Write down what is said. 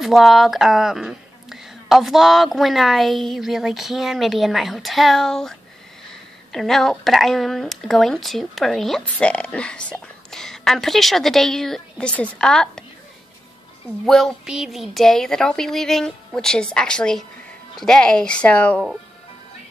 Vlog. I'll vlog when I really can, maybe in my hotel. I don't know, but I'm going to Branson. So I'm pretty sure the day this is up will be the day that I'll be leaving, which is actually today, so.